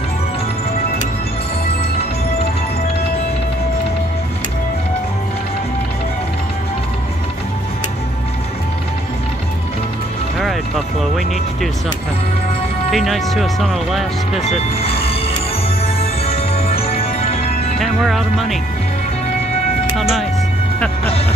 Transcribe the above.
All right, Buffalo, we need to do something. Be nice to us on our last visit. And we're out of money. How nice.